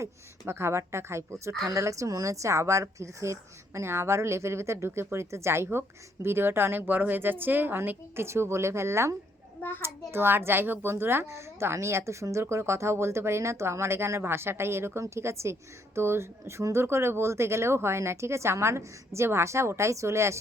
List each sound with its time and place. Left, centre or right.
0.0 s a child's voice: right